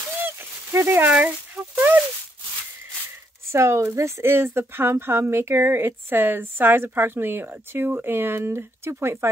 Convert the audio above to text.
Eek! Here they are. How fun! So this is the Pompom Maker. It says size approximately 2 and 2.5